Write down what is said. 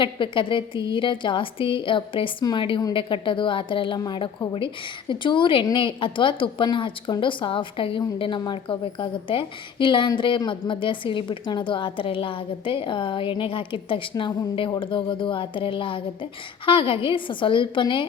ಕಟ್ಟಬೇಕಾದ್ರೆ ತೀರಾ ಜಾಸ್ತಿ ಪ್ರೆಸ್ ಮಾಡಿ ಉಂಡೆ ಕಟ್ಟೋದು ಆ ಥರ ಎಲ್ಲ ಮಾಡೋಕ್ಕೆ ಹೋಗಬೇಡಿ. ಚೂರು ಎಣ್ಣೆ ಅಥವಾ ತುಪ್ಪನ ಹಚ್ಕೊಂಡು ಸಾಫ್ಟಾಗಿ ಉಂಡೆನ ಮಾಡ್ಕೋಬೇಕಾಗುತ್ತೆ. ಇಲ್ಲಾಂದರೆ ಮಧ್ಯ ಮಧ್ಯ ಸೀಳಿ ಬಿಟ್ಕೊಳೋದು ಆ ಥರ ಎಲ್ಲ ಆಗುತ್ತೆ. ಎಣ್ಣೆಗೆ ಹಾಕಿದ ತಕ್ಷಣ ಉಂಡೆ ಒಡೆದೋಗೋದು ಆ ಥರ ಎಲ್ಲ ಆಗುತ್ತೆ. ಹಾಗಾಗಿ ಸ್ವಲ್ಪನೇ.